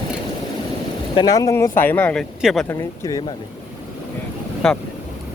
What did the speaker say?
แต่น้ำทางนู้นใสมากเลย เทียบกับทางนี้กิเลมากเลย ครับ